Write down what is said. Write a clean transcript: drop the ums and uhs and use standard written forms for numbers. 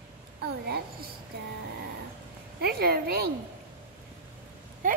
Oh, that's the... There's a ring.